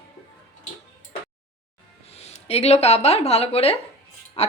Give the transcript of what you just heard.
এগুলোকে আবার ভালো করে।